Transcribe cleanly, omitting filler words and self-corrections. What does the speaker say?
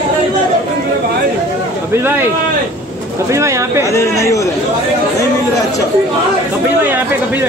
कपिल भाई, कपिल भाई यहाँ पे। अरे नहीं हो रहा, नहीं मिल रहा। अच्छा कपिल भाई यहाँ पे, कपिल।